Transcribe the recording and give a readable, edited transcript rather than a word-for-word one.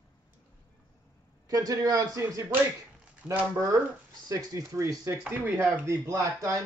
Continue on CNC break number 6360. We have the Black Diamond.